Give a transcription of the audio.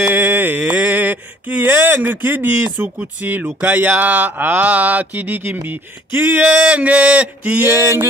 Kiyenge kidisu ku nsilu kaya, kidi kimbi. Kiyenge, kiyenge